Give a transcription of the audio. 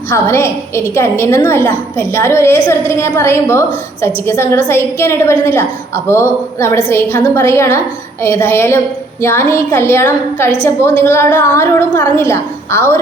അവനെ എനിക്ക് അന്യനൊന്നുമല്ല. അപ്പം എല്ലാവരും ഒരേ സ്വരത്തിൽ ഇങ്ങനെ പറയുമ്പോൾ സച്ചിക്ക് സങ്കടം സഹിക്കാനായിട്ട് പറ്റുന്നില്ല. അപ്പോൾ നമ്മുടെ ശ്രീകാന്തും പറയുകയാണ്, ഏതായാലും ഞാൻ ഈ കല്യാണം കഴിച്ചപ്പോൾ നിങ്ങളവിടെ ആരോടും പറഞ്ഞില്ല. ആ ഒരു